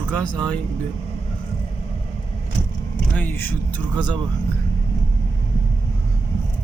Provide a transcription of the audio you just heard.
Turkuaz ay gidiyor. Ay şu turkuaza bak.